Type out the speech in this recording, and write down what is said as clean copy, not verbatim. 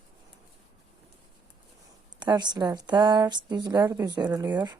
Tersler ters, düzler düz örülüyor.